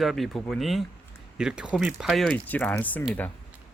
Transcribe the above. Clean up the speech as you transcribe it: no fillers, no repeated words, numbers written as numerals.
손잡이 부분이 이렇게 홈이 파여 있질 않습니다.